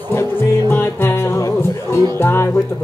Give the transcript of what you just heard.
Me and my pals, we die with the.